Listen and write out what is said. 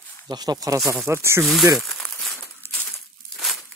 Жакшылап карасаңыздар, түшүмүн берет.